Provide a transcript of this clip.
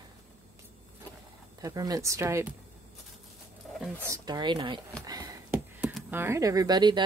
Peppermint Stripe, and Starry Night. All right, everybody, that